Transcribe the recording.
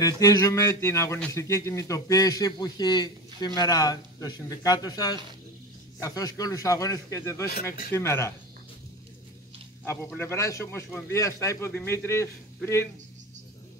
Χαιρετίζουμε την αγωνιστική κινητοποίηση που έχει σήμερα το συνδικάτο σας, καθώς και όλους τους αγώνες που έχετε δώσει μέχρι σήμερα. Από πλευράς της Ομοσπονδίας, τα είπε ο Δημήτρης πριν,